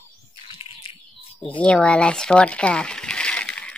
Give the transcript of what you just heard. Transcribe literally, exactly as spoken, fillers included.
ये वाला sport car.